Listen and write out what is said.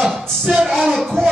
Set on a course.